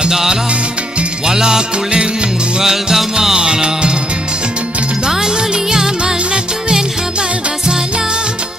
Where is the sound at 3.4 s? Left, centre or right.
Right.